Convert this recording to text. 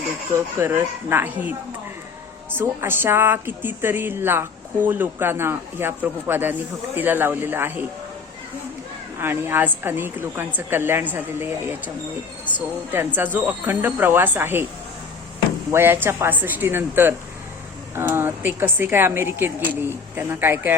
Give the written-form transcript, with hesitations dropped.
लोक करत नाहीत. सो अशा कितीतरी लाखो लोकांना ह्या प्रभुपादांनी भक्तीला लावलेलं आहे आणि आज अनेक लोकांचं कल्याण झालेलं आहे याच्यामुळे. सो त्यांचा जो अखंड प्रवास आहे वयाच्या 65 नंतर, ते कसे काय अमेरिकेत गेले, त्यांना काय काय.